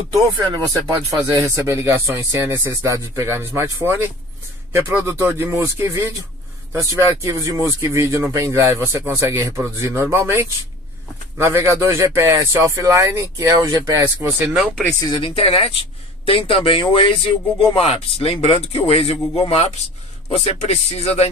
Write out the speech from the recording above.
Bluetooth, onde você pode fazer receber ligações sem a necessidade de pegar no smartphone. Reprodutor de música e vídeo. Então, se tiver arquivos de música e vídeo no pendrive, você consegue reproduzir normalmente. Navegador GPS offline, que é o GPS que você não precisa de internet. Tem também o Waze e o Google Maps. Lembrando que o Waze e o Google Maps você precisa da